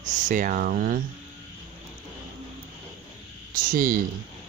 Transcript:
想去。